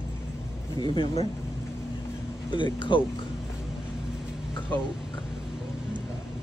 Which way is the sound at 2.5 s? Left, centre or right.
Left.